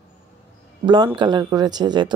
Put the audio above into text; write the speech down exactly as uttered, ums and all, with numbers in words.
Blonde colour করেছে, যেহেতু।